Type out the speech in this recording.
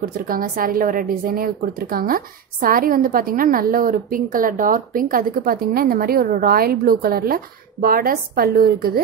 கொடுத்துருக்காங்க. சாரியில் வர டிசைனே கொடுத்துருக்காங்க. சாரி வந்து பார்த்தீங்கன்னா நல்ல ஒரு pink colour, dark pink. அதுக்கு பார்த்தீங்கன்னா இந்த மாதிரி ஒரு ராயல் ப்ளூ கலரில் பார்டர்ஸ் பல்லு இருக்குது.